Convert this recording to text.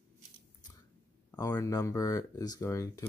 Our number is going to